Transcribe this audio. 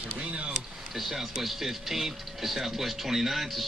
Reno to Southwest 15th to Southwest 29th to